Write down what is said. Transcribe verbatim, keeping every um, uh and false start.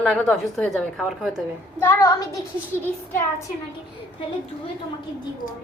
রাখলে তো অসুস্থ হয়ে যাবে, খাবার খাওয়াতে হবে। দাঁড়াও, আমি দেখি সিরিজটা আছে নাকি, তাহলে ধুয়ে তোমাকে দিব।